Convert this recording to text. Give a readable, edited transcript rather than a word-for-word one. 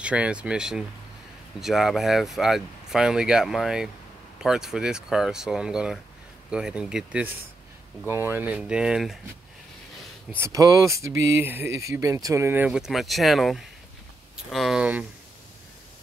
Transmission job. I finally got my parts for this car, so I'm gonna go ahead and get this going. And then I'm supposed to be, if you've been tuning in with my channel,